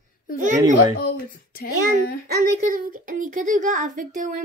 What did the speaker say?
Anyway. Oh, it's Tanner. And he could have got a Victor.